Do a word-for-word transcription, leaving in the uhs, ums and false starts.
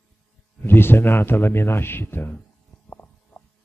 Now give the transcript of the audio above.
Risanata la mia nascita.